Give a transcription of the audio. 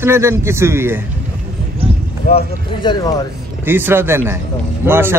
कितने दिन की सुई है? तीसरा दिन है माशा।